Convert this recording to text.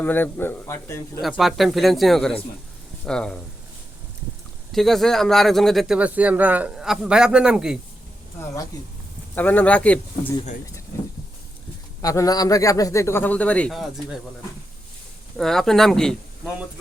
মানে part time ফ্রিল্যান্সিংও করেন। ও। ঠিক আছে, আমরা আরেকজনকে দেখতে পাচ্ছি। আমরা ভাই, আপনার নাম কি? হ্যাঁ, রাকিব। আপনার নাম রাকিব? জি ভাই। আপনার নাম, আমরা কি আপনার সাথে একটু কথা বলতে পারি? হ্যাঁ, জি ভাই, বলেন। আপনার নাম কি? মোহাম্মদ।